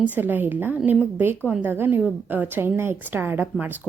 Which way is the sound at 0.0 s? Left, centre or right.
Right.